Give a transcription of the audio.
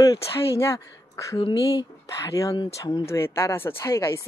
차이냐? 금이 발현 정도에 따라서 차이가 있습니다.